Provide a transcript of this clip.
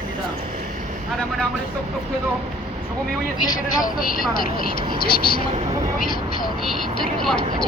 사람은 아무리 똑똑해도 죽음 이후의 세계를 알 수 없지만 위험파원이 인도로 이동해 주십시오. 위험파원이 인도로 이동해.